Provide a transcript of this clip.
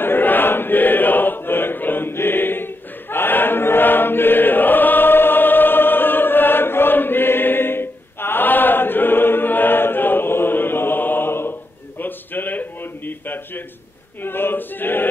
Rammed it up the Grundy, and rammed it up the Grundy, I done the double law. But still it wouldn't fetch it, but still.